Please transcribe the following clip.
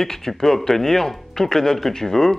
Tu peux obtenir toutes les notes que tu veux.